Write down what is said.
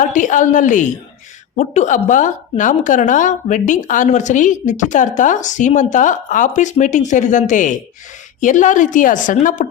Party ಹಾಲ್ನಲ್ಲಿ ಹುಟ್ಟು ಹಬ್ಬ, ನಾಮಕರಣ, ವೆಡ್ಡಿಂಗ್ ಆನಿವರ್ಸರಿ, ನಿಶ್ಚಿತಾರ್ಥ, ಸೀಮಂತ, ಆಫೀಸ್ ಮೀಟಿಂಗ್ ಸೇರಿದಂತೆ ಎಲ್ಲ ರೀತಿಯ ಸಣ್ಣ ಪುಟ್ಟ.